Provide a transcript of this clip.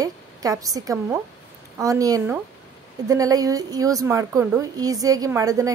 Capsicum, onion ಇದನ್ನೆಲ್ಲ use ಮಾಡಿಕೊಂಡು ಈಸಿಯಾಗಿ ಮಾಡೋದನ್ನು.